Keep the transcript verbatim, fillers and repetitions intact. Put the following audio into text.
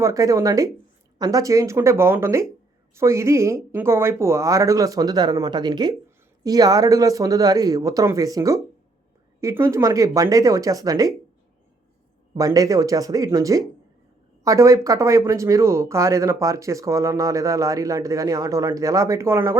Work అయితే ఉందండి. అంతా చేయించుకుంటే బాగుంటుంది. సో ఇది ఇంకోవైపు ఆరు అడుగుల సొందుదారి అనమాట దీనికి. ఈ ఆరు అడుగుల సొందుదారి ఉత్తరం ఫేసింగు. ఇటు నుంచి మనకి బండి అయితే వచ్చేస్తుందండి. బండి అయితే వచ్చేస్తుంది ఇటు నుంచి. అటువైపు కట్టవైపు నుంచి మీరు కార్ ఏదైనా పార్క్ చేసుకోవాలన్నా, లేదా లారీ లాంటిది కానీ ఆటో లాంటిది ఎలా పెట్టుకోవాలన్నా కూడా.